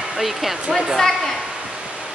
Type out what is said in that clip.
Oh, you can't see the 1 dog. second.